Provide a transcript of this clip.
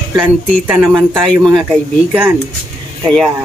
Plantita naman tayo mga kaibigan. Kaya